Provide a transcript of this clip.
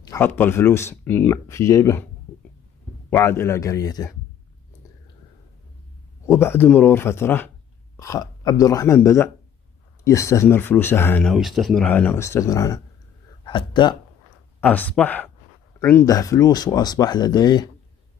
حط الفلوس في جيبه وعاد إلى قريته. وبعد مرور فترة عبد الرحمن بدأ يستثمر فلوسه هنا ويستثمر هنا ويستثمر هنا، حتى أصبح عنده فلوس وأصبح لديه.